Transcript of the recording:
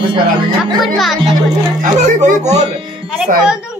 करा देंगे। अब खुद बाद में खोलेंगे। अब उसको खोल। अरे खोल दूं।